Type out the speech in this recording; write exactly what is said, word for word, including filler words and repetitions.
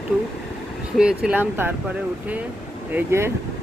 একটু শুয়েছিলাম, তারপরে উঠে এই যে।